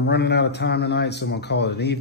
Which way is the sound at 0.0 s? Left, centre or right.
Left.